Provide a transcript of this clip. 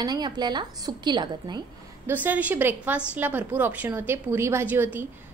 नाही आपल्याला सुकी लागत नाही. दुसऱ्या दिवशी ब्रेकफास्टला भरपूर ऑप्शन होते. पुरी भाजी होती.